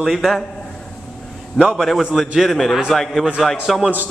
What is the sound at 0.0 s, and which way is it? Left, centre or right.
Speech, centre.